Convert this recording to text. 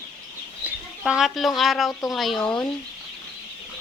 Pangatlong araw to ngayon.